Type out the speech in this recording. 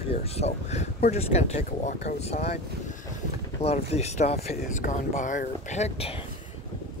Here. So we're just going to take a walk outside. A lot of the stuff is gone by or picked.